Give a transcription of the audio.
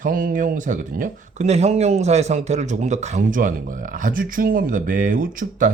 형용사거든요. 근데 형용사의 상태를 조금 더 강조하는 거예요. 아주 추운 겁니다. 매우 춥다.